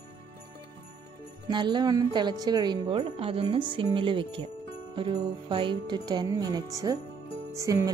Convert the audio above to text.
നല്ലവണ്ണം തിളച്ച് കഴിയുമ്പോൾ അതൊന്ന് സിമ്മിൽ വെക്കുക. ഒരു 5 to 10 minutes സിമ്മിൽ.